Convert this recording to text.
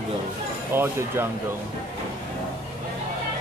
Audio Jungle.